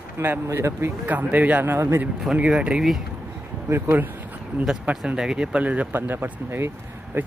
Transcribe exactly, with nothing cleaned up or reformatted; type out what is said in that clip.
मैं मुझे अभी काम पे भी जाना है और मेरी फ़ोन की बैटरी भी बिल्कुल दस परसेंट रह गई है, पहले जब पंद्रह परसेंट रह गई। और।